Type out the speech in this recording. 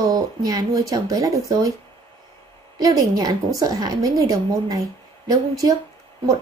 Nhà nuôi chồng tới là được rồi. Liêu Đình Nhạn cũng sợ hãi mấy người đồng môn này. Lúc trước, một.